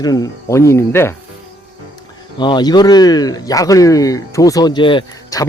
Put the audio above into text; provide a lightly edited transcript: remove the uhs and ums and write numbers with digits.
원인인데, 이거를 약을 줘서 이제 잡.